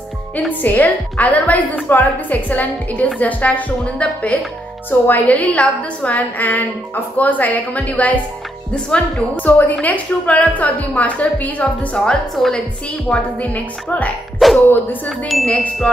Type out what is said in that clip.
in sale. Otherwise, this product is excellent. It is just as shown in the pic. So I really love this one, and of course I recommend you guys this one too. So the next two products are the masterpiece of this all. So let's see what is the next product. So this is the next product.